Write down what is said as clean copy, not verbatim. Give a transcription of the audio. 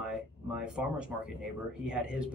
My farmer's market neighbor, he had his